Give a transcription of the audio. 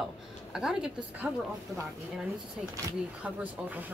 I gotta get this cover off the Boppy, and I need to take the covers off of her.